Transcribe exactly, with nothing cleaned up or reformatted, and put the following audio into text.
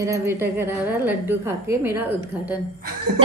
मेरा बेटा करा रहा लड्डू खा के मेरा उद्घाटन।